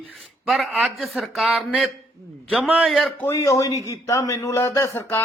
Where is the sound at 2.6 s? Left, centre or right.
Centre.